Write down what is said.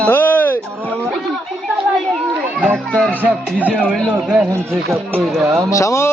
Doctor সাহেব কি যে হইলো দেখেন চেক আপ কইরা।